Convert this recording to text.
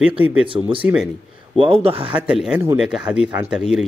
الأفريقي بيتسو موسيماني. وأوضح حتى الآن هناك حديث عن تغيير.